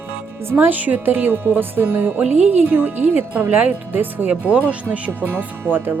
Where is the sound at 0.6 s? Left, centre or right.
Right.